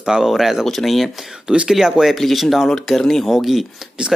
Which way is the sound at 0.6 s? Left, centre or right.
Centre.